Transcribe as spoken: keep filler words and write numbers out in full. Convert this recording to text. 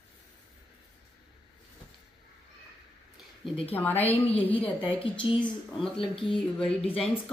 ये देखिए हमारा एम यही रहता है कि चीज़ मतलब कि वही डिजाइन्स।